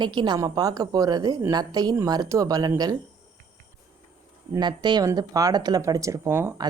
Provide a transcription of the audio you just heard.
இன்றைக்கி நாம் பார்க்க போகிறது நத்தையின் மருத்துவ பலன்கள். நத்தையை பாடத்தில் படிச்சிருப்போம்.